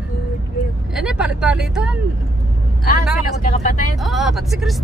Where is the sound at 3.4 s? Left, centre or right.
Left.